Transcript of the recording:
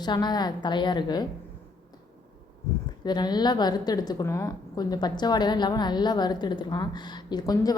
ஃப்ரெஷ்ஷான தலையாக இருக்குது. இதை நல்லா வறுத்து எடுத்துக்கணும். கொஞ்சம் பச்சை வாடையெல்லாம் இல்லாமல் நல்லா வறுத்து எடுத்துக்கலாம். இது கொஞ்சம்.